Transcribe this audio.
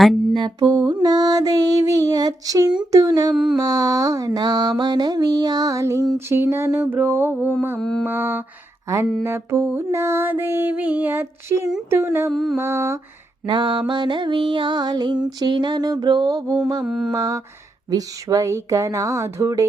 అన్నపూర్ణాదేవి అర్చింతునమ్మా, నా మనవి ఆలించినను బ్రోవుమమ్మా. అన్నపూర్ణాదేవి అర్చింతునమ్మా, నా మనవి ఆలించినను బ్రోవుమమ్మా. విశ్వైకనాథుడే.